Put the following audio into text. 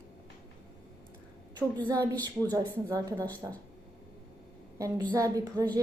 Çok güzel bir iş bulacaksınız arkadaşlar. Yani güzel bir proje.